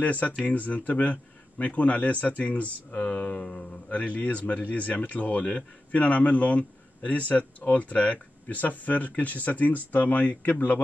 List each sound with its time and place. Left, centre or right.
0.0 s speech: left